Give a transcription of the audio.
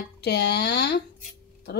Ada.